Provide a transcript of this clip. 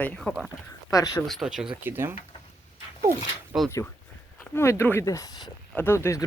Хопа. Перший листочок закидаємо. Полетів. Ну і другий десь, а десь.